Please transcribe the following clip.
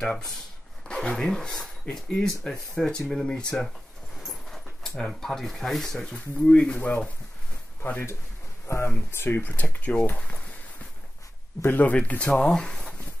Dabs within. It is a 30mm padded case, so it's really well padded to protect your beloved guitar.